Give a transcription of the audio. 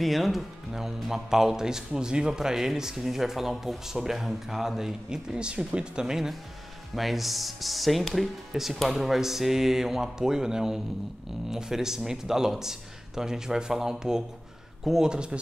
Criando, né, uma pauta exclusiva para eles, que a gente vai falar um pouco sobre arrancada e circuito também, né? Mas sempre esse quadro vai ser um apoio, né, um oferecimento da Lotse. Então a gente vai falar um pouco com outras pessoas.